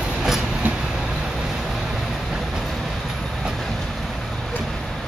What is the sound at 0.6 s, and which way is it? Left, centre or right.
Vehicle, right.